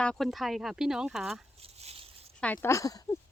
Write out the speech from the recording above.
คนไทยค่ะ พี่น้องค่ะ สายตา